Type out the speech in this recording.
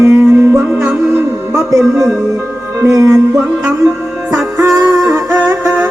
นบวงกำบ่เป็นหนี้แม่นบวงกำศรัทธาเอ